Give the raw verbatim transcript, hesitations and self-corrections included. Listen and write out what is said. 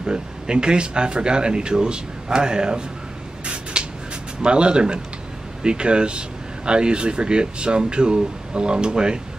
But in case I forgot any tools, I have my Leatherman, because I usually forget some tool along the way.